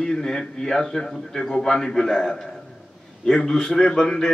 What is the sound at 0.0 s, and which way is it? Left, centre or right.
A man's voice, centre.